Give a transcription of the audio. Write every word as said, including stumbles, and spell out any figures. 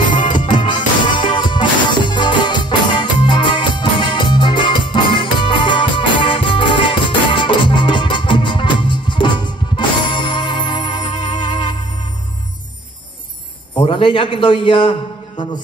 Órale, ya que ya.